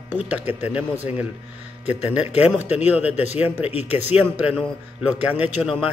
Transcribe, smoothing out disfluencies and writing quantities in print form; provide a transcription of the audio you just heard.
Puta que tenemos que hemos tenido desde siempre y que siempre no, lo que han hecho nomás.